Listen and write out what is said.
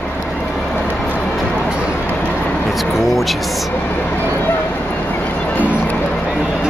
It's gorgeous.